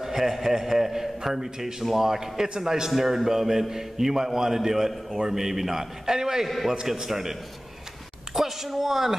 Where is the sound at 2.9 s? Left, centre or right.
Centre.